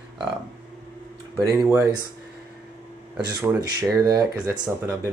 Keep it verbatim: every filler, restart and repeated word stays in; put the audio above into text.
Um, but anyways, I just wanted to share that because that's something I've been